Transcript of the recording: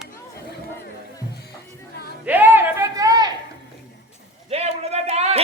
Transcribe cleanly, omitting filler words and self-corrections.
ஏ Ramesh, ஏ உள்ளதாடா.